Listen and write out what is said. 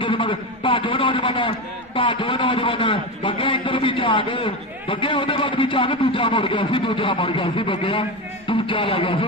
بھاجو نوجوان، بھاجو نوجوان۔ بگیا ایدھر وی جھاک، بگیا اوہدے ول وی جھاک۔ دوجا مڑ گیا سی، دوجا مڑ گیا سی بگیا، دوجا لے گیا سی۔